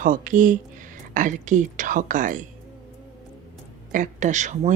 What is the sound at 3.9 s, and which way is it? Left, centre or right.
Speech, right.